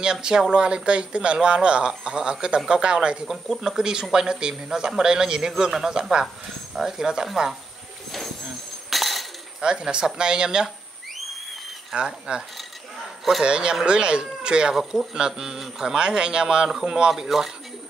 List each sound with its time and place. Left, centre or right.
0.0 s speech: centre
3.3 s speech: centre
3.7 s speech: centre
8.9 s a sound: centre
9.6 s speech: right
11.9 s speech: right
14.7 s speech: centre
17.3 s speech: centre